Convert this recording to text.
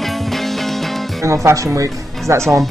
On Fashion Week, because that's on.